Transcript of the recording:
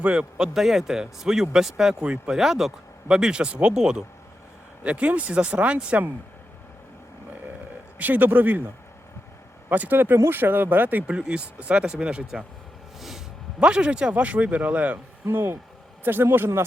Ви віддаєте свою безпеку і порядок, ба більше свободу, якимсь засранцям ще й добровільно. Вас ніхто не примушує, але ви берете і срете собі на життя. Ваше життя, ваш вибір, але, ну, це ж не може на нас.